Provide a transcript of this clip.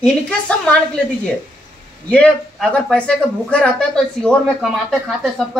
इनके सम्मान के लिए दीजिए। ये अगर पैसे के भूखे रहते हैं तो सीहोर में कमाते खाते सबका।